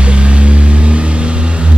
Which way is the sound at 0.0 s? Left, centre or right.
Right.